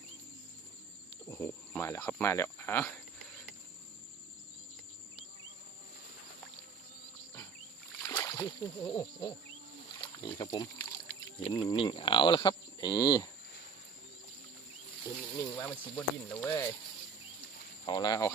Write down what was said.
โอ้โห มาแล้วครับ มาแล้ว อ้าว โอ้โห โอ้โห นี่ครับผม เห็นนิ่งๆ เอาละครับ นี่ เห็นนิ่งๆ ว่ามันสิบ่ดิ้นแล้วเว้ย เอาละ เอา